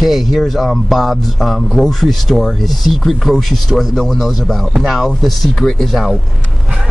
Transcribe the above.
Okay, here's Bob's grocery store, his secret grocery store that no one knows about. Now the secret is out.